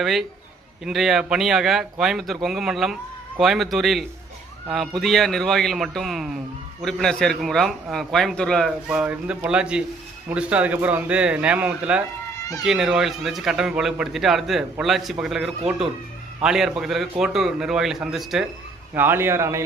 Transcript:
இன்றைய பணியாக கோயம்புத்தூர் கொங்கு மண்டலம் கோயம்புத்தூரில் புதிய நிர்வாகிகள் மட்டும் உறுப்பினர் சேர்க்கும் முகாம். கோயம்புத்தூரில் இப்போ இருந்து பொள்ளாச்சி முடிச்சுட்டு அதுக்கப்புறம் வந்து நேமத்தில் முக்கிய நிர்வாகிகள் சந்தித்து கட்டமைப்பு வலுப்படுத்திட்டு அடுத்து பொள்ளாச்சி பக்கத்தில் இருக்கிற கோட்டூர், ஆழியார் பக்கத்தில் இருக்கிற கோட்டூர் நிர்வாகிகளை சந்திச்சுட்டு இங்கே ஆழியார் அணையில்.